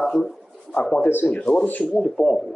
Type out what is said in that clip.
Aconteceu nisso. Agora, o segundo ponto,